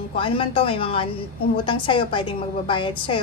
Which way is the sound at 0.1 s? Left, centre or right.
Centre.